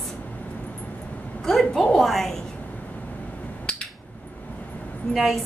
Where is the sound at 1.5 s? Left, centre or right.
Centre.